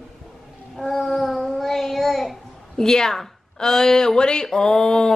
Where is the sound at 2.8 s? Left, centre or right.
Centre.